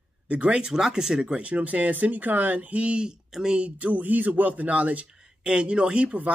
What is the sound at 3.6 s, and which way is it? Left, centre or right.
Speech, right.